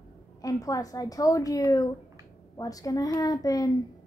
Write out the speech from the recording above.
And plus, I told you what's gonna happen.